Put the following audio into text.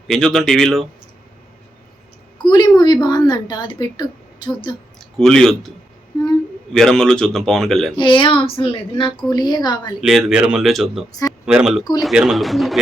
ఏం చూద్దాం టీవీలో? కూలీ మూవీ బాగుందంట, అది పెట్టు చూద్దాం. కూలీ వద్దు, వీరమల్లు చూద్దాం, పవన్ కళ్యాణ్. ఏం అవసరం లేదు, నాకు కూలీయే కావాలి. లేదు, వీరమల్లే చూద్దాం. వీరమల్లు. కూలీ. వీరమల్లు.